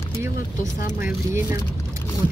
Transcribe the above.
Наступило то самое время. Вот.